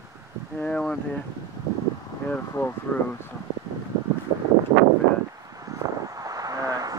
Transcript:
Yeah, I want the air to flow through, so not bad. Alright.